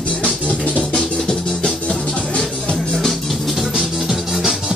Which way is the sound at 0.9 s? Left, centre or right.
Centre.